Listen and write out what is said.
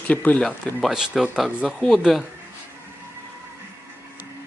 Пиляти. Бачите, отак заходить.